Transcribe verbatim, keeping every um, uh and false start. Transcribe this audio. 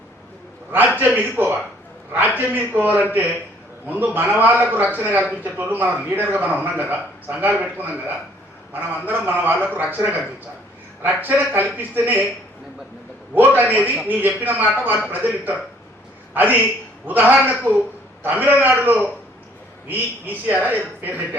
రాజ్యం మీదకి పోవాలి. రాజ్యం మీదకి పోవాలంటే ముందు మన వాళ్లకు రక్షణ కల్పించేటోళ్ళు మనం లీడర్గా మనం ఉన్నాం కదా, సంఘాలు పెట్టుకున్నాం కదా, మనం అందరం మన వాళ్లకు రక్షణ కల్పించాలి. రక్షణ కల్పిస్తేనే ఓటు అనేది నీవు చెప్పిన మాట వాళ్ళు ప్రజలు ఇస్తారు. అది ఉదాహరణకు తమిళనాడులో వి వీసీఆర్ పేరు పెట్టారు.